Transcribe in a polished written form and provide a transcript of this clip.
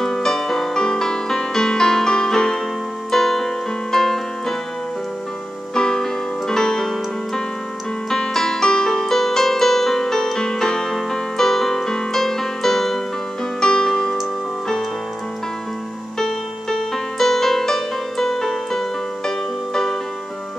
(no speech)